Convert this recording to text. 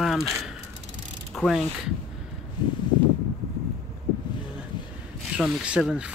Crank Tramic 7.